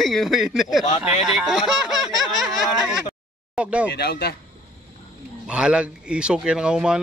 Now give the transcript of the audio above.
Winner. Kumbate di ko. Daog daw. Eh, daog ta. Bahalag isok yan ang human.